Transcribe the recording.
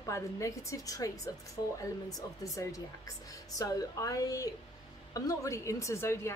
By the negative traits of the four elements of the zodiacs. So I'm not really into zodiac.